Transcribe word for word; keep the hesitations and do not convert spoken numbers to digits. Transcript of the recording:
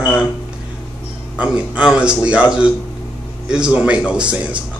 I mean, honestly, I just, it's gonna make no sense.